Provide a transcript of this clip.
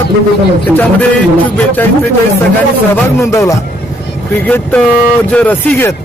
त्याच्यामध्ये इच्छुक 42-43 संघांनी सहभाग नोंदवला. क्रिकेट जे रसिक आहेत.